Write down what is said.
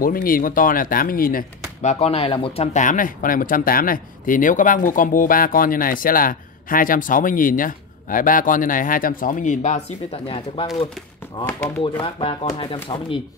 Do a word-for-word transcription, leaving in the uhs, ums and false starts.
bốn mươi nghìn, con to là tám mươi nghìn này. Và con này là một trăm tám mươi này, con này một trăm tám mươi này. Thì nếu các bác mua combo ba con như này sẽ là hai trăm sáu mươi nghìn nhá. Đấy, ba con như này hai trăm sáu mươi nghìn, bao ship đến tận nhà cho các bác luôn. Đó, combo cho bác ba con hai trăm sáu mươi nghìn.